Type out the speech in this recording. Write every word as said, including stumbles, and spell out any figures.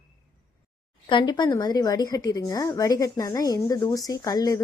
கண்டிப்பாக இந்த மாதிரி வடிகட்டிடுங்க. வடிகட்டினா தான் எந்த தூசி கல் எதுவும்.